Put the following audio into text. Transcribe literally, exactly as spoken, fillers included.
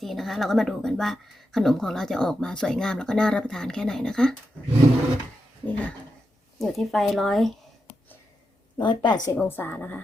ทีนะคะ เราก็มาดูกันว่าขนมของเราจะออกมาสวยงามแล้วก็น่ารับประทานแค่ไหนนะคะ นี่ค่ะ อยู่ที่ไฟร้อย ร้อยแปดสิบองศานะคะ